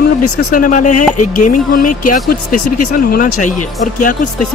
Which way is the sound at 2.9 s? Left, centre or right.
Left.